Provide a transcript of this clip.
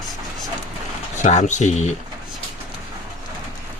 3 4